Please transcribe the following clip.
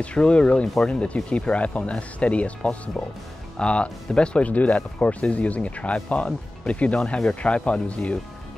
It's really, really important that you keep your iPhone as steady as possible. The best way to do that, of course, is using a tripod. But if you don't have your tripod with you,